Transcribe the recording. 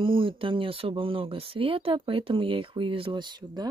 Зимуют там не особо много света, поэтому я их вывезла сюда.